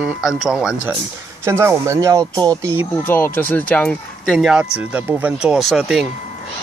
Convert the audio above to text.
安装完成。现在我们要做第一步骤，就是将电压值的部分做设定。